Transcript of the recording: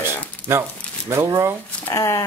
No, middle row.